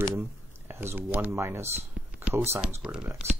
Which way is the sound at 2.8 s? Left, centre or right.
Centre.